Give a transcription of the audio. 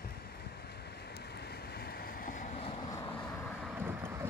(no speech)